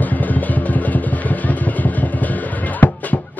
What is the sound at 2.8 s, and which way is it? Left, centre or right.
Music, left.